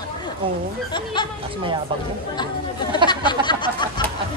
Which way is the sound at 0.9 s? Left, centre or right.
Centre.